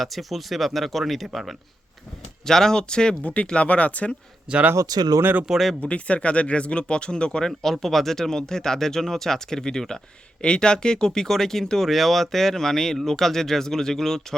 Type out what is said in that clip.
আছে, full sleeve আপনারা করে নিতে পারবেন। যারা হচ্ছে বুটিক লাভার আছেন, যারা হচ্ছে লোনের উপরে বুটিক্সের কাজের ড্রেসগুলো পছন্দ করেন অল্প বাজেটের মধ্যে, তাদের জন্য হচ্ছে আজকের ভিডিওটা। এইটাকে কপি করে কিন্তু রেওয়াতের মানে লোকাল যে ড্রেসগুলো, যেগুলো